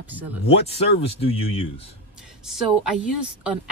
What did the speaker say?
Absolutely. What service do you use? So I use an